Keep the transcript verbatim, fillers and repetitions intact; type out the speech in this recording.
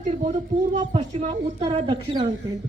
ಇರ್ಬೋದು ಪೂರ್ವ, ಪಶ್ಚಿಮ, ಉತ್ತರ, ದಕ್ಷಿಣ ಅಂತ ಹೇಳ್ಬಿಟ್ಟು.